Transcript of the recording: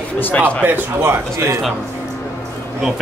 I bet you watch. Let's FaceTime her.